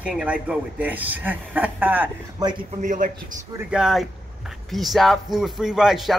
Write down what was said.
King, and I'd go with this. Mikey from the Electric Scooter Guy. Peace out. Flew a Freeride. Shout